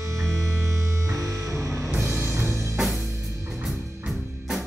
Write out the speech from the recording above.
(no speech)